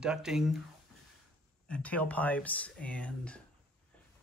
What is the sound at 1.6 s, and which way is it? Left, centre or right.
A woman's voice, left.